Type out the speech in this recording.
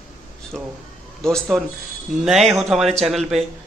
सो दोस्तों, नए हो तो हमारे चैनल पे।